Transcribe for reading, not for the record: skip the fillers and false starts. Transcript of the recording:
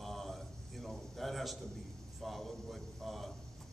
You know, that has to be followed, but.